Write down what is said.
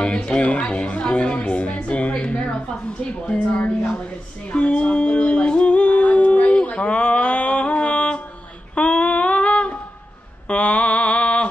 Boom, boom, boom, boom, boom. Crate and barrel fucking table. And it's already got like a stain on it, so I'm literally like, I'm writing like this is not a fucking conference room, like.